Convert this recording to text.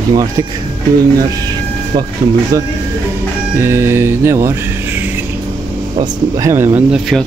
Artık ürünler baktığımızda ne var? Aslında hemen hemen de fiyat.